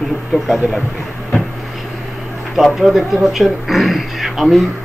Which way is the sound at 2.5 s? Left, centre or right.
Centre.